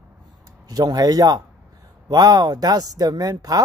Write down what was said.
Zoo heev yog. Wow, that's the man power.